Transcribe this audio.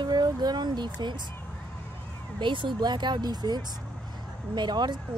Real good on defense. Basically blackout defense. Made all the